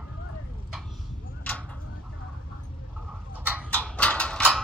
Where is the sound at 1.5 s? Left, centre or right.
Centre.